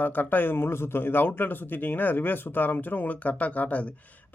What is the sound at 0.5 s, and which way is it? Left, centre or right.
Speech, left.